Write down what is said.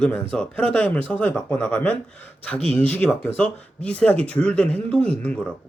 읽으면서 패러다임을 서서히 바꿔나가면 자기 인식이 바뀌어서 미세하게 조율된 행동이 있는 거라고.